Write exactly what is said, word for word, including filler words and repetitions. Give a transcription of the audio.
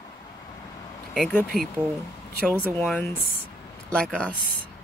And good people, chosen ones like us.